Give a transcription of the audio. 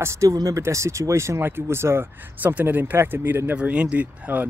I still remember that situation like it was something that impacted me that never ended.